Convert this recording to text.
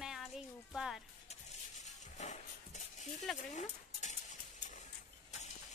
मैं आ गई ऊपर, ठीक लग रही हूँ ना?